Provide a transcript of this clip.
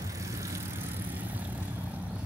(no speech)